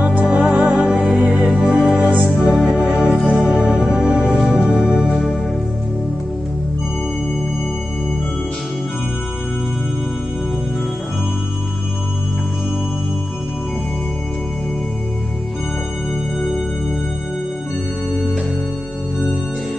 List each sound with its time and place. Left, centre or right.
0.0 s music: centre